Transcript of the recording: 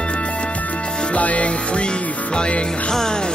Flying free, flying high.